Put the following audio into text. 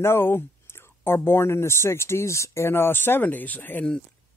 Know are born in the 60s and 70s. And